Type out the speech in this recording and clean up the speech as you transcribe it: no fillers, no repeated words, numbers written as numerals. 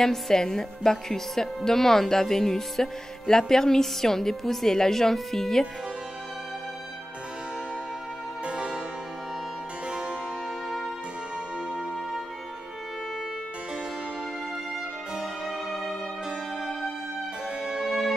Scène, Bacchus demande à Vénus la permission d'épouser la jeune fille.